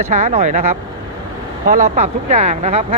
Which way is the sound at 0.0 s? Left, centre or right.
Right.